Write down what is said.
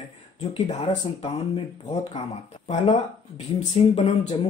जो कि धारा 57 में बहुत काम आता है। पहला, भीम सिंह बनाम जम्मू।